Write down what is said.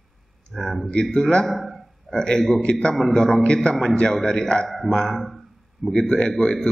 Nah, begitulah ego kita mendorong kita menjauh dari Atma. Begitu ego itu